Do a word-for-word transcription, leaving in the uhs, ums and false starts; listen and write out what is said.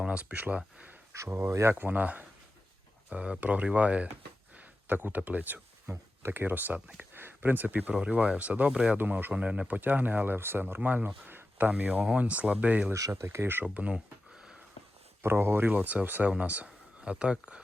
У нас пішла, що як вона е, прогріває таку теплицю, ну, такий розсадник. В принципі, прогріває все добре. Я думав, що не, не потягне, але все нормально. Там і огонь слабий, лише такий, щоб, ну, прогоріло це все у нас. А так.